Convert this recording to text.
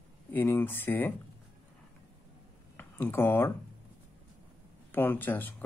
ইনিংসে গড় 50।